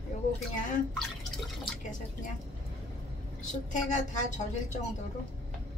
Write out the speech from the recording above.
요거 그냥 이렇게 해서 그냥 수태가 다 젖을 정도로.